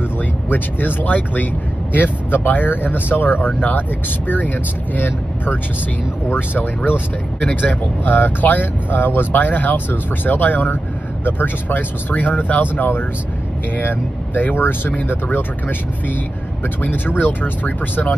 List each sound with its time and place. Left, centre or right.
0.5 s speech: left
3.5 s speech: left
4.9 s speech: left
7.3 s speech: left
16.6 s speech: left